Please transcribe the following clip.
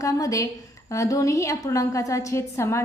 मध्ये दोन्ही अपूर्णांकाचा छेद समान.